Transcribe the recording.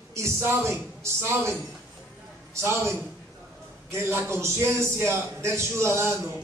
Y saben que la conciencia del ciudadano.